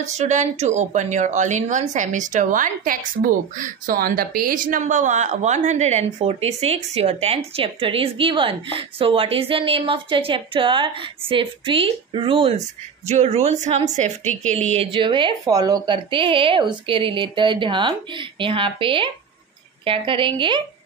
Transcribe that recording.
Student to open your all-in-one semester 1 textbook. So on the page number 146, your 10th chapter is given. So what is the name of the chapter? Safety rules. जो rules हम safety के लिए जो है follow करते हैं उसके related हम यहाँ पे क्या करेंगे?